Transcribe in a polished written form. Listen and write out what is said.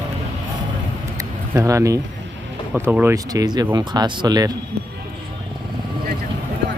দেখরানি কত বড় স্টেজ এবং কাজ চলের।